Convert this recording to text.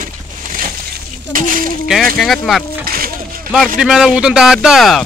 Кэҥэт, кэҥэт Марк. Марк Демьянов уутун таһаарда.